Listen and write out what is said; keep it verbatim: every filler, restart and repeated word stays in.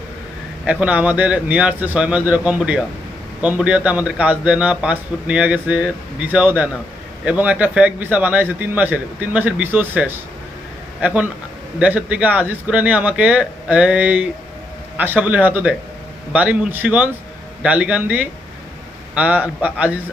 এখন আমাদের নিয়ে আসছে ছয় মাস ধরে কম্বোডিয়া। কম্বোডিয়াতে আমাদের কাজ দেয় না, পাসপোর্ট নিয়ে গেছে, ভিসাও দেয় না, এবং একটা ফেক ভিসা বানাইছে তিন মাসের, তিন মাসের ভিসাও শেষ। এখন দেশের থেকে আজিজ করে নিয়ে আমাকে এই আশরাফুলের হাতে দেয়। বাড়ি মুন্সিগঞ্জ, ঢালিকান্দি। আর আজিজ।